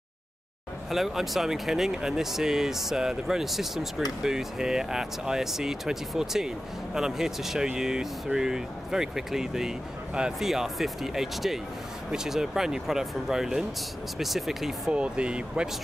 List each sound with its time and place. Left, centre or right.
0.8 s speech: centre
14.9 s speech: centre